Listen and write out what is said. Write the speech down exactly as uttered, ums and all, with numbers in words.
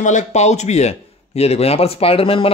वाला एक पाउच भी है। ये देखो यहाँ पर स्पाइडरमैन बना।